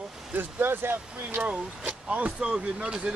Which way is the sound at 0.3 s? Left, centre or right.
Right.